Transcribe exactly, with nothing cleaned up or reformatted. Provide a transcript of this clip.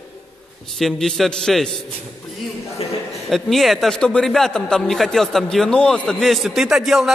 семьдесят шесть. Это, не, это чтобы ребятам там не хотелось там девяносто, двести. Ты-то делал.